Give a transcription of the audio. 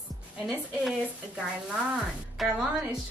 And this is Guerlain. Guerlain is